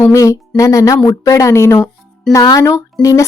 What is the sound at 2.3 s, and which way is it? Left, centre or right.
Speech, left.